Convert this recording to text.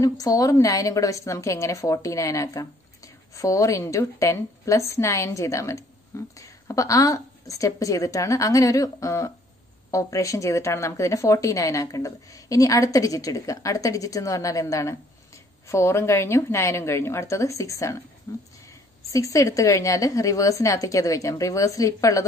4ഉം 9ഉം കൂടെ വെച്ചിട്ട് നമുക്ക് എങ്ങനെ 49 ആക്കാം? 4 into 10 plus 9 ചെയ്താൽ മതി. അപ്പൊ ആ സ്റ്റെപ്പ് ചെയ്തിട്ടാണ്, അങ്ങനെ ഒരു ഓപ്പറേഷൻ ചെയ്തിട്ടാണ് നമുക്കിതിനെ 49 ആക്കേണ്ടത്. ഇനി അടുത്ത ഡിജിറ്റ് എടുക്കുക. അടുത്ത ഡിജിറ്റ് എന്ന് പറഞ്ഞാൽ എന്താണ്? 4ഉം കഴിഞ്ഞു 9ഉം കഴിഞ്ഞു, അടുത്തത് 6 ആണ്. 6 എടുത്തു കഴിഞ്ഞാൽ റിവേഴ്സിനകത്തേക്ക് അത് വെക്കാം. റിവേഴ്സിൽ ഇപ്പം ഉള്ളത്